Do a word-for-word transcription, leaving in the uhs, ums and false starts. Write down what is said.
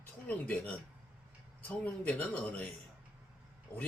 통용되는 통용되는 언어예요. 우리.